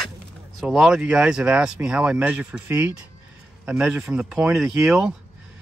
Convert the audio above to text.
So a lot of you guys have asked me how I measure for feet. I measure from the point of the heel.